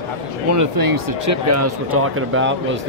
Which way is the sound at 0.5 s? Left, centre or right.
Right.